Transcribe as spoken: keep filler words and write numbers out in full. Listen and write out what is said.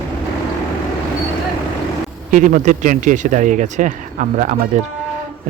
ইতিমধ্যে ট্রেনটি এসে দাঁড়িয়ে গেছে। আমরা আমাদের।